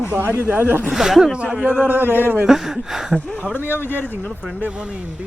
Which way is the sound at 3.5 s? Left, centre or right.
Left.